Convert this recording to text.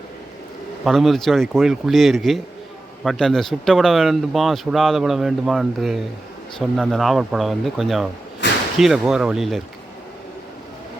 பழமுதிர்ச்சோலை கோயிலுக்குள்ளேயே இருக்குது. பட் அந்த சுட்ட படம் வேண்டுமா சுடாத படம் வேண்டுமா என்று சொன்ன அந்த நாவல் பழம் வந்து கொஞ்சம் கீழே போகிற வழியில் இருக்குது.